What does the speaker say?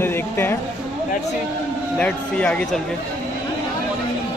देखते हैं, let's see आगे चल के।